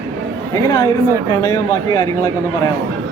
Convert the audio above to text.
എങ്ങനെയായിരുന്നു പ്രണയവും ബാക്കി കാര്യങ്ങളൊക്കെ ഒന്ന് പറയാമോ?